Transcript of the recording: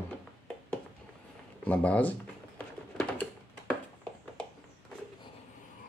Na base.